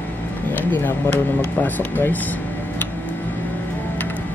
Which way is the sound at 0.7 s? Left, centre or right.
Left.